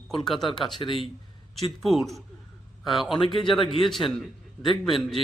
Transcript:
কলকাতার কাছের এই চিতপুর, অনেকেই যারা গিয়েছেন দেখবেন যে